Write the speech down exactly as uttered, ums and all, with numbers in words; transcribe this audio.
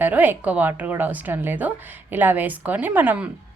ఎక్కువ వాటర్ కూడా అవసరం లేదు. ఇలా వేసుకొని మనం.